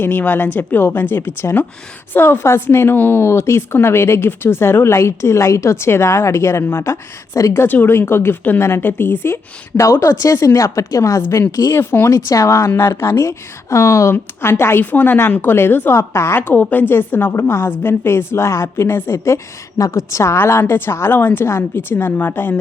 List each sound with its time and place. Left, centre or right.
0.0 s a woman's voice: left
11.7 s a woman's voice: left
12.3 s a woman's voice: left